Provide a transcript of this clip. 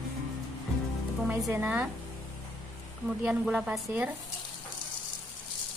Tepung maizena, kemudian gula pasir.